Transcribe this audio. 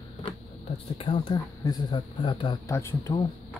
Touch the counter. This is a attaching tool.